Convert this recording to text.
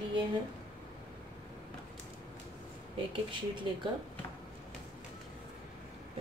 लिए हैं एक एक शीट लेकर।